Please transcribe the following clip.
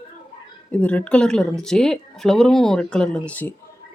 இது ரெட் கலரில் இருந்துச்சு, ஃப்ளவரும் ரெட் கலரில் இருந்துச்சு.